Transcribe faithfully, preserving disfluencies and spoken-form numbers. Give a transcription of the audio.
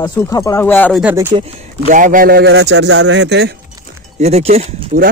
सूखा पड़ा हुआ है। और इधर देखिए गाय बैल वगैरह चर जा रहे थे, ये देखिए पूरा।